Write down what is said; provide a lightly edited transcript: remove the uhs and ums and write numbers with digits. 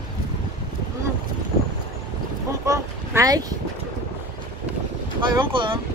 Hayi. Hayi, yonke.